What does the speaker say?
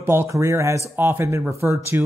Football career has often been referred to